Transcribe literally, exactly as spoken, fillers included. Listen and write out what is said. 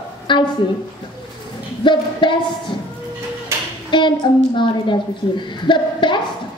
I see. The best and a modern dance routine. The best.